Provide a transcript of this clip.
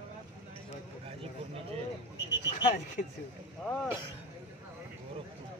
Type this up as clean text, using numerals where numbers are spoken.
गाजीपुर नीचे। गोरखपुर।